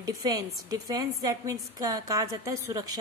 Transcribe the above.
Defence, defence that means कहा जाता है सुरक्षा।